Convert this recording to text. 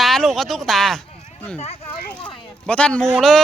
ตาลูก เอาตุ๊กตา บ่ทันหมู่เล